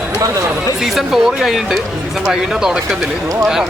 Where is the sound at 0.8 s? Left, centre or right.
Centre.